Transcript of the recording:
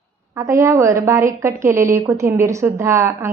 आता यावर बारीक कट केलेली कोथिंबीरसुद्धा.